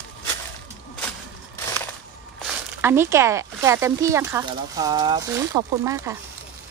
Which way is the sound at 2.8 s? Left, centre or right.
Centre.